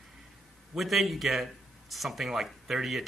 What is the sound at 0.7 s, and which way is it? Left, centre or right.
Speech, centre.